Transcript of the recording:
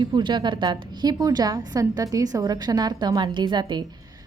पूजा करतात. ही पूजा संतती संरक्षणार्थ मानली जाते.